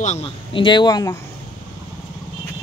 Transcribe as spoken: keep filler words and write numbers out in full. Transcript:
ꯋꯥꯡꯃ। ꯏꯟꯗꯤꯌꯥ ꯋꯥꯡꯃ।